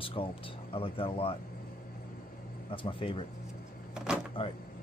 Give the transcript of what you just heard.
Sculpt. I like that a lot. That's my favorite. All right.